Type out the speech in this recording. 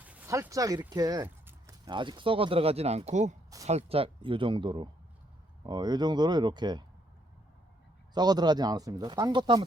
살짝 이렇게 아직 썩어 들어가진 않고 살짝 요 정도로 이렇게 썩어 들어가진 않았습니다. 딴 것도 한번.